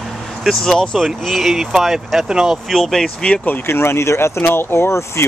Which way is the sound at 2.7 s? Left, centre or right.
Centre.